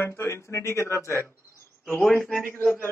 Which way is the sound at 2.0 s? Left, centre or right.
Centre.